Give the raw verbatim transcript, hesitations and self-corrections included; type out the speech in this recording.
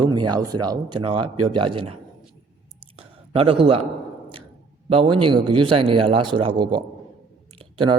လို့မရဘူးဆိုတာကိုကျွန်တော်ကပြောပြချင်တာ။နောက်တစ်ခုကပတ်ဝန်းကျင်ကိုဂရုစိုက်နေတာလားဆိုတာကိုပေါ့။ကျွန်တော်